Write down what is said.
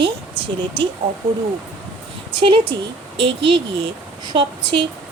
ছেলেটি অপরূপ। ছেলেটি এগিয়ে গিয়ে সবচেয়ে